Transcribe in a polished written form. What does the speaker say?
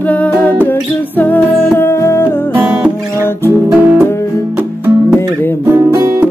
जग सारा छू कर मेरे मन।